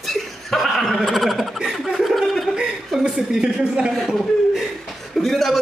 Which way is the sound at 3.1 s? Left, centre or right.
Centre.